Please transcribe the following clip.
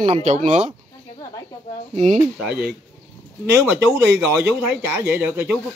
50 nữa. Ừ. Tại vì nếu mà chú đi rồi chú thấy trả vậy được thì chú cứ.